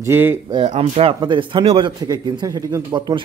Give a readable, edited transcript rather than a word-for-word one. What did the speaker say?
যে আমটা আপনাদের স্থানীয় বাজার থেকে কিনছেন সেটি কিন্তু বর্তমানে।